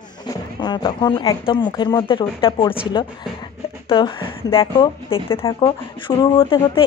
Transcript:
তখন একদম মুখের মধ্যে রোদটা পড়ছিল। তো দেখো, দেখতে থাকো, শুরু হতে হতে।